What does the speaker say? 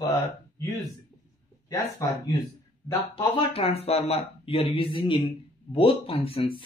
Per use. The power transformer you are using in both functions.